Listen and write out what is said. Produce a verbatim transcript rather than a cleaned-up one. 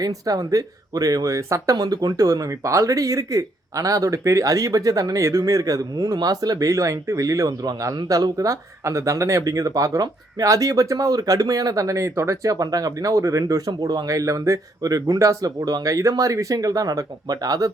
அகேன்ஸ்டாக வந்து ஒரு ஒரு சட்டம் வந்து கொண்டு வரணும். இப்போ ஆல்ரெடி இருக்குது, ஆனால் அதோட பெரிய அதிகபட்ச தண்டனை எதுவுமே இருக்காது. மூணு மாசத்துல பெயில் வாங்கிட்டு வெளியில் வந்துருவாங்க. அந்த அளவுக்கு தான் அந்த தண்டனை அப்படிங்கிறத பார்க்குறோம். அதிகபட்சமாக ஒரு கடுமையான தண்டனையை தொடர்ச்சியாக பண்ணுறாங்க அப்படின்னா ஒரு ரெண்டு வருஷம் போடுவாங்க, இல்லை வந்து ஒரு குண்டாஸில் போடுவாங்க. இதை மாதிரி விஷயங்கள் தான் நடக்கும். பட் அதை